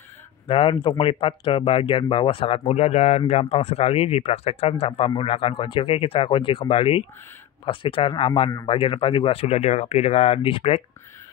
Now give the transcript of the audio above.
Dan untuk melipat ke bagian bawah sangat mudah dan gampang sekali dipraktekkan tanpa menggunakan kunci. Oke, kita kunci kembali. Pastikan aman. Bagian depan juga sudah dilengkapi dengan disc brake.